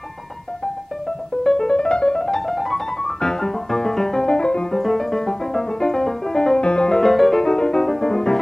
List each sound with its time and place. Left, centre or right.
1.4 s piano: centre
1.8 s piano: left
2.2 s piano: centre
3.0 s music: centre
4.8 s music: centre
6.6 s music: left
7.0 s music: centre
7.4 s music: left